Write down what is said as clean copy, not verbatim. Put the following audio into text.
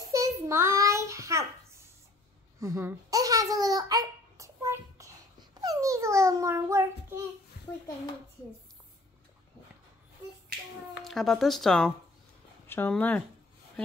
This is my house. It has a little artwork, but it needs a little more work. Like I need to put this one. How about this doll? Show them there.